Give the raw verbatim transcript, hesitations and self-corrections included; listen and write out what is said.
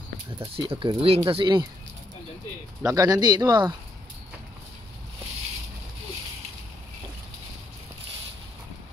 Tasik kering tasik ni. Belakang cantik. Belakang cantik tu lah.